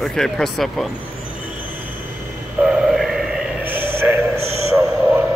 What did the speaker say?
Okay, press that button. I sense someone.